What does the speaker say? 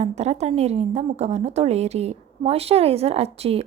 ನಂತರ ತಣ್ಣೀರಿನಿಂದ ಮುಖವನ್ನು ತೊಳೆಯಿರಿ. ಮಾಯಿಶ್ಚರೈಸರ್ ಹಚ್ಚಿ.